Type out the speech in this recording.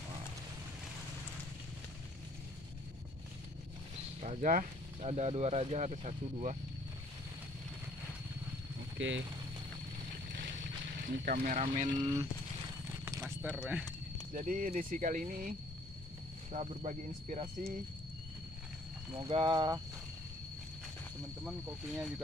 Raja, ada dua raja, ada satu dua. Oke, ini kameramen master. Jadi edisi kali ini kita berbagi inspirasi. Semoga teman-teman kopinya juga.